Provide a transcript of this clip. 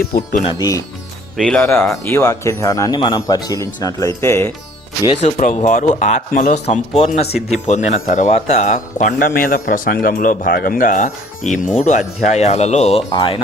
పుట్టునది. ప్రియులారా, ఈ వాక్య ధ్యానాన్ని మనం పరిశీలించినట్లయితే యేసు ప్రభువారు ఆత్మలో సంపూర్ణ సిద్ధి పొందిన తర్వాత కొండ మీద ప్రసంగంలో భాగంగా ఈ 3 అధ్యాయాలలో ఆయన